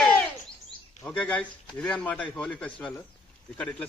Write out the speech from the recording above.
Okay guys, ఇదే అన్నమాట ఈ హోలీ ఫెస్టివల్. ఇక్కడ ఇట్లా.